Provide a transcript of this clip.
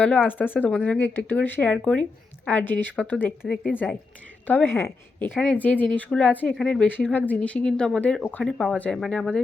চলো আস্তে আস্তে তোমাদের সঙ্গে একটু একটু করে শেয়ার করি আর জিনিসপত্র দেখতে দেখতে যাই। তবে হ্যাঁ, এখানে যে জিনিসগুলো আছে এখানের বেশিরভাগ জিনিসই কিন্তু আমাদের ওখানে পাওয়া যায়, মানে আমাদের।